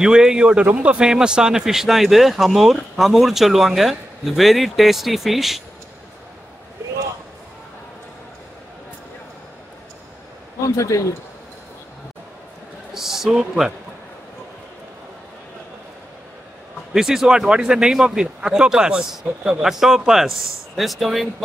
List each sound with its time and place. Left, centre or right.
0.0 s speech: centre
10.8 s a man's voice: left
12.9 s speech: centre
16.9 s speech: centre